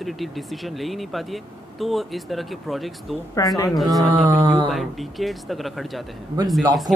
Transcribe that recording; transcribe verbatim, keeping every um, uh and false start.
Decision ले ही नहीं पाती है, तो इस तरह के प्रोजेक्ट्स तो साल दर साल या फिर यूं कहें डिकेड्स तक रखड़ जाते हैं। लाखों।